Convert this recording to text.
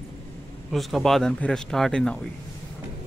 उसके बाद है फिर स्टार्ट ही ना हुई।